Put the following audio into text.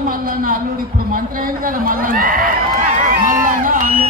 మల్లన్న అల్లుడు ఇప్పుడు మంత్రి అయింది కదా, మల్లన్న అల్లుడు.